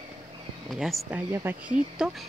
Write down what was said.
Ya está allá abajito.